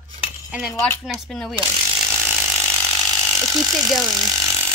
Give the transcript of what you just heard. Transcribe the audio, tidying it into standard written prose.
And then watch when I spin the wheel. It keeps it going.